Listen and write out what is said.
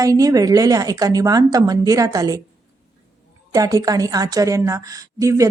वेढलेल्या एका निवांत मंदिरात आले. त्या ठिकाणी आचार्यांना दिव्य.